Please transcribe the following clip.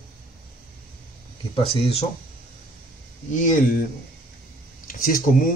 Que pase eso. Y si es común.